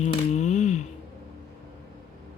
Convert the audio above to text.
(no speech)